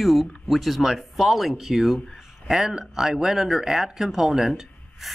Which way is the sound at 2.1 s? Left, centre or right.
Centre.